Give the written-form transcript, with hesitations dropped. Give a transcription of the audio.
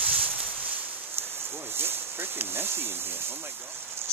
Boy, is it freaking messy in here. Oh my god.